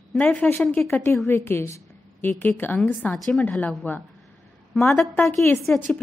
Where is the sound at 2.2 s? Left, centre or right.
Left.